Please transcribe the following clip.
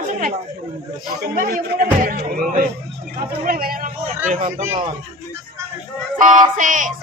Langsung mulih wae. Langsung mulih wae. Nggih, mantap mawon. Se.